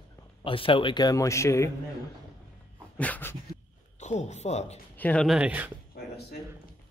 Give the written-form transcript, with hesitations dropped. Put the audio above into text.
I felt it go in my shoe. Oh, fuck. Yeah, I know. Wait, that's it.